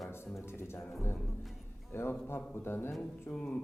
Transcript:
말씀을 드리자면은 에어팟보다는 좀